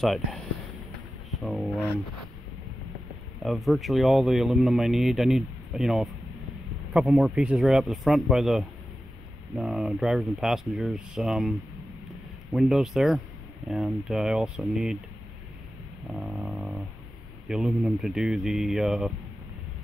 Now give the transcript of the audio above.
Side. So I have virtually all the aluminum I need. I need, you know, a couple more pieces right up the front by the drivers and passengers windows there, and I also need the aluminum to do the